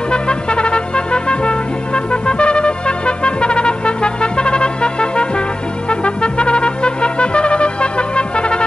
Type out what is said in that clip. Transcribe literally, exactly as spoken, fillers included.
(no speech)